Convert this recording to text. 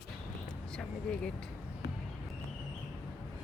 সামনে দিয়ে গেট।